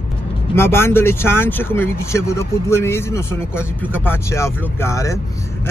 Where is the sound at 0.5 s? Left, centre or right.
Centre.